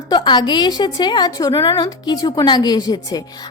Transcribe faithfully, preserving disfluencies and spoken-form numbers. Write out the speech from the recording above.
তো আগেই এসেছে আর ছোট ননদ কিছুক্ষণ আগে এসেছে।